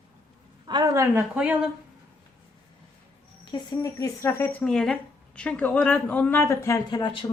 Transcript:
Aralarına koyalım. Kesinlikle israf etmeyelim. Çünkü onlar da tel tel açılmış.